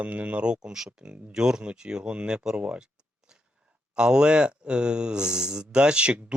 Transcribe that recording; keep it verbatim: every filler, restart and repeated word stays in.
Ненароком, щоб дьорнуть його не порвати. Але е, датчик.